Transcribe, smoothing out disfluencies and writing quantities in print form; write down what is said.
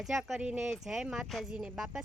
મજા કરીને જય માતાજીને બાપા.